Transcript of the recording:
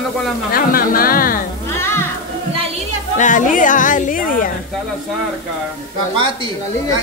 Con la mamá. La mamá. La Lidia. La Lidia, ah, Lidia. Está la Zarca. La Pati.